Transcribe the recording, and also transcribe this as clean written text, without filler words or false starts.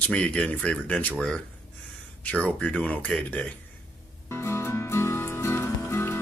It's me again, your favorite denture wearer. Sure hope you're doing okay today.